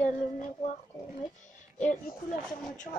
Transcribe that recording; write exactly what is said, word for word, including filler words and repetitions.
Il y a le miroir qu'on met. Et du coup, la fermeture.